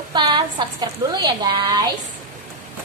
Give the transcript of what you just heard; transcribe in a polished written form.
Lupa subscribe dulu ya guys.